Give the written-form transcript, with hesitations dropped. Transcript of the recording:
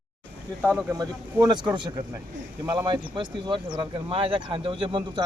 ते तालुक्यामध्ये कोणच करू शकत नाही, ते मला माहिती. 35 वर्षाचं राजकारण, माझ्या खांद्यावर जे बंदूक.